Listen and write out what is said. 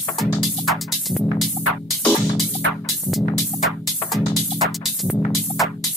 (no speech)